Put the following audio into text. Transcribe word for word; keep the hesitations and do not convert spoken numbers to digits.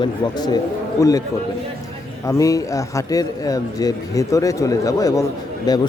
বক্সে উল্লেখ করবেন। আমি হাটের যে ভেতরে চলে যাব এবং ব্যবসা।